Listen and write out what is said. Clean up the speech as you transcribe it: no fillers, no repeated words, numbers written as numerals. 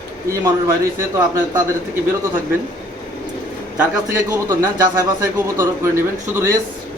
মানুষ বাইরে হয়েছে, তো আপনি তাদের থেকে বিরত থাকবেন। যার কাছ থেকে কবুতর নেন, যাচাই বাছাই কবুতর করে নেবেন। শুধু রেস।